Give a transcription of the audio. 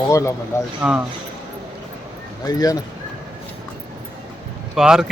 പോകല്ലോ. ആ. എന്നാ ചെയ്യാനാ? പാർക്കിംഗ്.